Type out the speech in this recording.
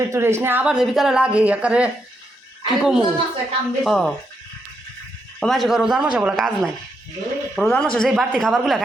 একটু রেস্ট নিয়ে আবার যে বিকালে লাগে একারে কি কমু। ও মাসে রোজার মাসে বলে কাজ নাই, রোজার মাসে যে বাড়তি খাবারগুলো।